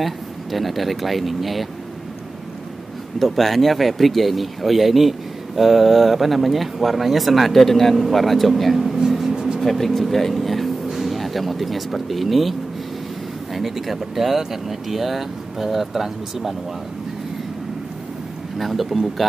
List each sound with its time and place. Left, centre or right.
0.0 s speech: centre
3.2 s speech: centre
9.3 s vehicle: centre
9.6 s speech: centre
18.6 s speech: centre